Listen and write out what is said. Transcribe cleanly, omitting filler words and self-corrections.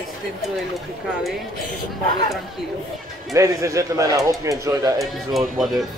Dentro de lo que cabe, es un barrio tranquilo. Ladies and gentlemen, I hope you enjoyed that episode. What a